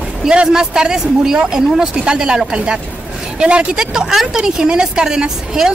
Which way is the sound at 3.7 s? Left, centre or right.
Centre.